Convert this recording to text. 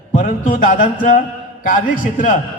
परंतु दादांचं कार्यक्षेत्र.